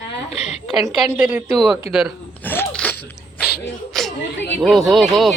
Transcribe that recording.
ಕಣ್ ಕಾಣ್ದ ರೀತಿ ಹೂ ಹಾಕಿದರು. ಓ ಹೋ ಹೋ.